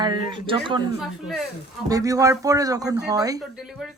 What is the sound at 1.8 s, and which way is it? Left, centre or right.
A woman's voice, centre.